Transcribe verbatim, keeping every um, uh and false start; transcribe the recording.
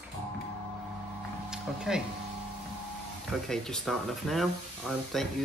Okay, okay, just starting off now. I'll update you.